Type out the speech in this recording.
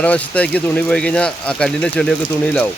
വശത്തേക്ക് തുണി പോയി കഴിഞ്ഞാൽ ആ കല്ലിലെ ചെളിയൊക്കെ തുണിയിലാവും.